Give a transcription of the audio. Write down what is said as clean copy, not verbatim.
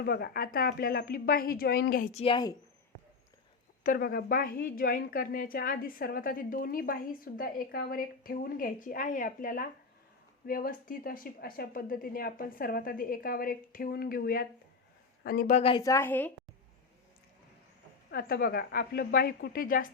बघा, आता आपल्याला आपली बाही जॉईन घ्यायची आहे. तर बघा, बाही जॉईन करण्याच्या आधी सर्वात आधी दोन्ही बाहीसुद्धा एकावर एक ठेवून घ्यायची आहे आपल्याला व्यवस्थित अशा पद्धतीने आपण सर्वात आधी एकावर एक ठेवून घेऊयात आणि बघायचं आहे. आता बघा, आपलं बाही कुठे जास्त